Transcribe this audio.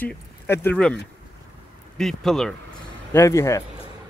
At the rim, B pillar. There we have.